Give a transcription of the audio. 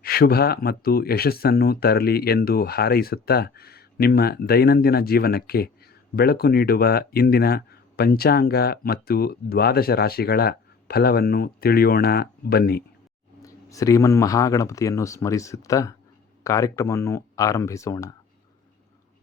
ಶುಭ ಮತ್ತು ಯಶಸ್ಸನ್ನು ತರಲಿ ಎಂದು ಹಾರೈಸುತ್ತಾ, ನಿಮ್ಮ ದೈನಂದಿನ ಜೀವನಕ್ಕೆ ಬೆಳಕು ನೀಡುವ ಇಂದಿನ ಪಂಚಾಂಗ ಮತ್ತು ದ್ವಾದಶ ರಾಶಿಗಳ ಫಲವನ್ನು ತಿಳಿಯೋಣ ಬನ್ನಿ. ಶ್ರೀಮನ್ ಮಹಾಗಣಪತಿಯನ್ನು ಸ್ಮರಿಸುತ್ತಾ ಕಾರ್ಯಕ್ರಮವನ್ನು ಆರಂಭಿಸೋಣ.